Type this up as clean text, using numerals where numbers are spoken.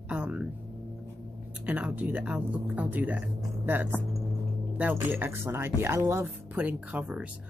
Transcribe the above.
And I'll do that. I'll do that. That would be an excellent idea. I love putting covers.